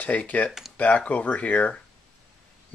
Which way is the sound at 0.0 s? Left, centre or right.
Left.